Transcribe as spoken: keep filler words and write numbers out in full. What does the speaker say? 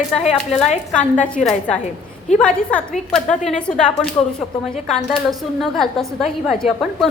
आहे आपल्याला एक कांदा चिरायचा आहे. ही भाजी सात्विक पद्धतीने सुद्धा आपण करू शकतो, म्हणजे कांदा लसूण न घालता सुद्धा ही भाजी आपण बनवू.